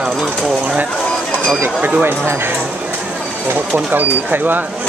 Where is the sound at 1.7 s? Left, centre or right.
Right.